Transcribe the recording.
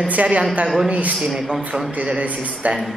Pensieri antagonisti nei confronti dell'esistente.